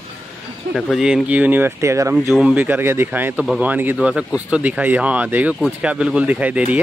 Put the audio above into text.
देखो जी इनकी यूनिवर्सिटी अगर हम जूम भी करके दिखाएं तो भगवान की दुआ से कुछ तो दिखाई, हाँ देखो कुछ क्या बिल्कुल दिखाई दे रही है।